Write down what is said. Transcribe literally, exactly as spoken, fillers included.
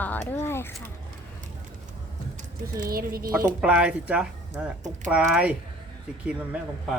ด้วยค่ะ สีครีมดี เอาตรงปลายสิจ๊ะนั่นแหละตรงปลายสีครีมมันไม่เอาตรงปลาย